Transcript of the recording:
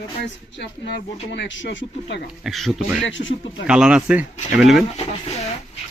Price হচ্ছে আপনার বর্তমানে 170 টাকা। 170 টাকা। 170 টাকা। কালার আছে অ্যাভেলেবেল? আছে।